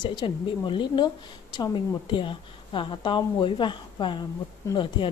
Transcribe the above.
Sẽ chuẩn bị 1 lít nước, cho mình một thìa to muối vào và một nửa thìa.